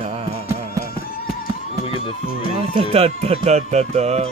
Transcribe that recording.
Look at the face. Da, da, da, da, da.